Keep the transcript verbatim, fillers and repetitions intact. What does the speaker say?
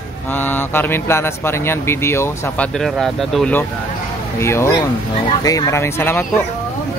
Ah, Carmen Planas pa rin yan, B D O sa Padre Rada Dulo. Ayun. Okay, maraming salamat po.